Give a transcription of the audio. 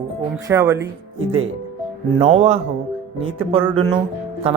వంశావళి ఇదే. నోవాహు నీతిపరుడును తన